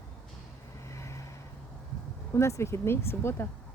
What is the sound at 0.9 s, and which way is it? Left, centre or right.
Vehicle, left.